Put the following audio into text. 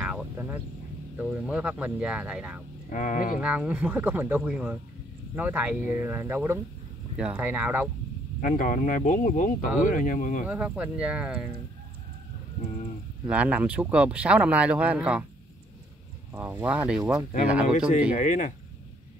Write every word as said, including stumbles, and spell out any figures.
Nào tôi nói tôi mới phát minh ra thầy nào. À. Nước Việt Nam mới có mình tôi mà nói thầy là đâu có đúng. Dạ. Thầy nào đâu. Anh Cò năm nay bốn mươi bốn tuổi ừ, rồi nha mọi người. Mới phát minh ra. Ừ. Là anh nằm suốt sáu năm nay luôn hả anh Cò? Ờ, quá điều quá kỳ lạ của chú chị. Suy nghĩ nè.